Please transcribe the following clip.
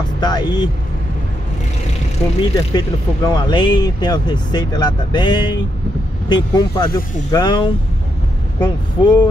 Tá aí. Comida feita no fogão a lenha, tem as receitas lá também. Tem como fazer o fogão com forno.